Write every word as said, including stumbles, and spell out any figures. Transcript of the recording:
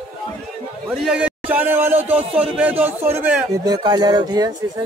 बढ़िया के चाहने वालों दो सौ रुपए, दो सौ रुपए। ये बेकार ले रहे।